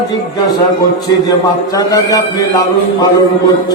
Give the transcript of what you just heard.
জিজ্ঞাসা করছি যে বাচ্চাটাকে আপনি লালন পালন করছেন।